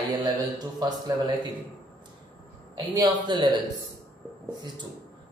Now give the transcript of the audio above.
Higher level to first level అయితే ఇది. Any of the levels, this is 2.